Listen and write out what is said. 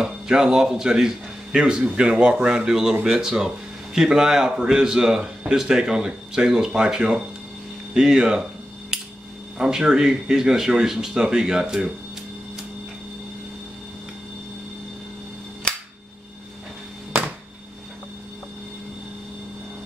John Lofland said he was going to walk around and do a little bit, so keep an eye out for his take on the St. Louis Pipe Show. I'm sure he's going to show you some stuff he got too.